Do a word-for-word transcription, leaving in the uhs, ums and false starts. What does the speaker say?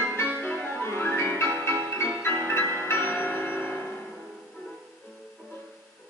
(no speech)